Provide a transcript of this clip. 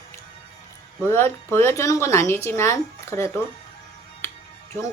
보여주는 건 아니지만 그래도.